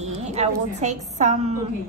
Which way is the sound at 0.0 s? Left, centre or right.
Centre.